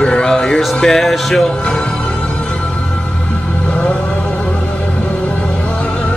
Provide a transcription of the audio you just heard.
Girl, you're special.